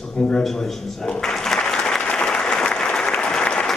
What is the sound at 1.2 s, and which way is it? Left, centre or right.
Applause, centre.